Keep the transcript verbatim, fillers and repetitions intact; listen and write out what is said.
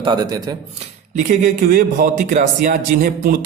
बता देते थे। लिखे गए कि वे भौतिक राशियां जिन्हें पूर्ण।